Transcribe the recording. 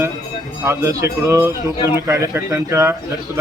आज शेकडो शिवप्रेमी कार्यकर्त्यांच्या रक्तदान.